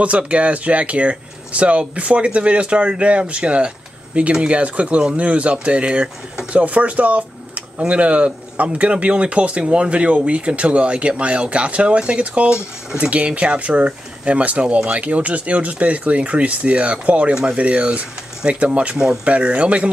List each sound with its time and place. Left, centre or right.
0.0 s speech: right